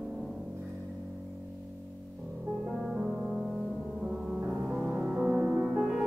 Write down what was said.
(no speech)